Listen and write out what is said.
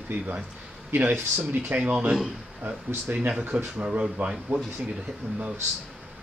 Bike? You know, if somebody came on it, which they never could from a road bike, what do you think would hit them most?